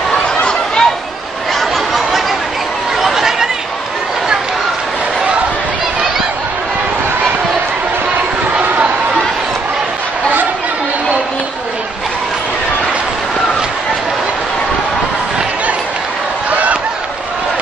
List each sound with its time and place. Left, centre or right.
0.4 s chatter: centre
3.0 s chatter: centre
8.5 s chatter: right
16.4 s a sound: right